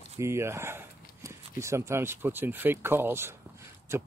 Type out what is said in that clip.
He sometimes puts in fake calls to